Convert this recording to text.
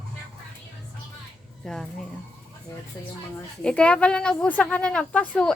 Dami ah. Ito yung mga Eh kaya pala naubusan ka na ng paso.